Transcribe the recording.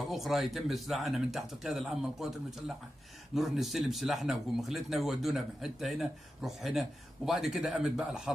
أخرى يتم استدعائنا من تحت القيادة العامة للقوات المسلحة، نروح نستلم سلاحنا ومخلتنا ويودونا من حتة هنا روح هنا. وبعد كده قامت بقى الحرب.